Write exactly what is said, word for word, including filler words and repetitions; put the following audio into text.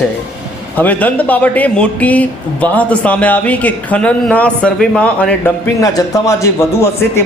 હવે દંડ બાબતે મોટી વાત સામે આવી કે ખનનના સર્વેમાં અને ડમ્પિંગના જથ્થામાં જે વધુ હશે તે.